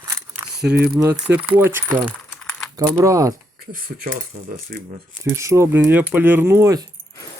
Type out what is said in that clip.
Срібна цепочка. Камрад, Це сучасна, да, срібна. Ти що, блін, я полірнуть?